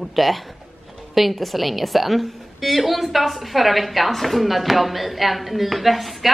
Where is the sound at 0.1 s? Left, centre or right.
Centre.